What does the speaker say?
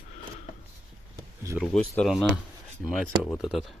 С другой стороны снимается вот этот.